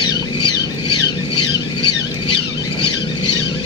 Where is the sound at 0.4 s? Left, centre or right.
Left.